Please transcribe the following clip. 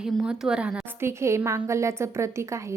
महत्त्व राहणार. स्वस्तिक हे मांगल्याचं प्रतीक आहे.